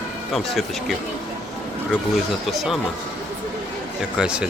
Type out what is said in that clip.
Там Світочки приблизно то саме. Якась.